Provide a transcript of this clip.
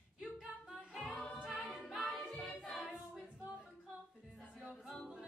You got my hands tied in my defense. I always fall for confidence. Your compliment.